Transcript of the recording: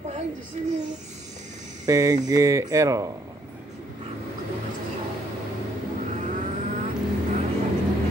PGL.